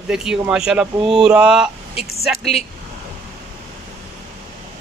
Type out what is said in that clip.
देखिएगा माशाल्लाह पूरा एग्जैक्टली।